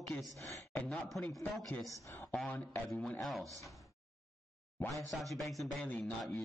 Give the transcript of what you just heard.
And not putting focus on everyone else. Why are Sasha Banks and Bayley not